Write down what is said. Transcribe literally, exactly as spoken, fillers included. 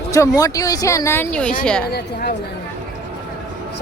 જો મોટી છે, નાની છે. એનાથી હાવ નાની.